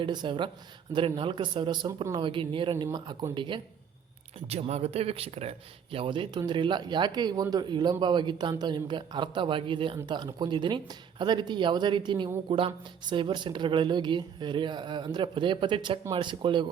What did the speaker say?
2,000 ಅಂದರೆ 4,000 ಸಂಪೂರ್ಣವಾಗಿ ನೇರ ನಿಮ್ಮ ಅಕೌಂಟಿಗೆ ಜಮಾ ಆಗುತ್ತೆ ವೀಕ್ಷಕರೇ. ಯಾವುದೇ ತೊಂದರೆ ಇಲ್ಲ. ಯಾಕೆ ಈ ಒಂದು ವಿಳಂಬವಾಗಿತ್ತ ಅಂತ ನಿಮಗೆ ಅರ್ಥವಾಗಿದೆ ಅಂತ ಅಂದ್ಕೊಂಡಿದ್ದೀನಿ. ಅದೇ ರೀತಿ ಯಾವುದೇ ರೀತಿ ನೀವು ಕೂಡ ಸೈಬರ್ ಸೆಂಟರ್ಗಳಲ್ಲಿ ಹೋಗಿ ಅಂದರೆ ಪದೇ ಪದೇ ಚೆಕ್ ಮಾಡಿಸಿಕೊಳ್ಳಿ.